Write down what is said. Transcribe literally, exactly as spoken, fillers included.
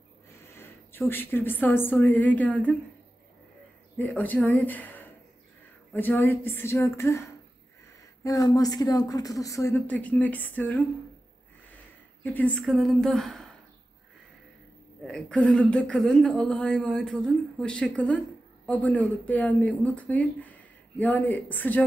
Çok şükür bir saat sonra eve geldim. Ve acayip, acayip bir sıcaktı. Hemen maskeden kurtulup soyunup dökünmek istiyorum. Hepiniz kanalımda, kanalımda kalın. Allah'a emanet olun. Hoşça kalın. Abone olup beğenmeyi unutmayın. Yani sıcak.